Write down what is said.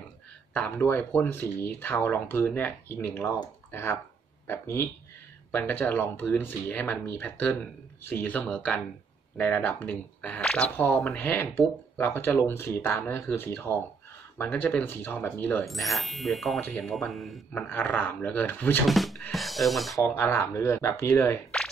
ตามด้วยพ่นสีเทารองพื้นเนี่ยอีกหนึ่งรอบนะครับ แบบนี้ มันก็จะรองพื้นสีให้มันมี pattern สีเสมอกันในระดับหนึ่งนะฮะแล้วพอมันแห้งปุ๊บเราก็จะลงสีตามนั่นก็คือสีทอง มันก็จะเป็นสีทองแบบนี้เลยนะฮะเบียกล้องจะเห็นว่ามันอร่ามเหลือเกินคุณผู้ชม มันทองอร่ามเหลือเกินแบบนี้เลย